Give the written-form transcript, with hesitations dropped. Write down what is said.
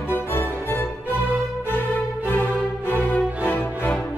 (no speech)